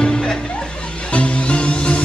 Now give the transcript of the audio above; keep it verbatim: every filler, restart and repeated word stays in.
(no speech)